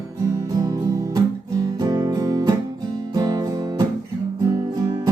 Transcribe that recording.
(no speech)